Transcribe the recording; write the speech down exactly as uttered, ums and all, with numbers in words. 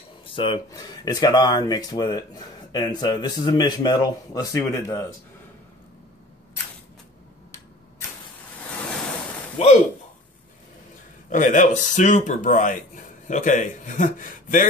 So it's got iron mixed with it. And so this is a mischmetal. Let's see what it does. Whoa! Okay, that was super bright. Okay, very.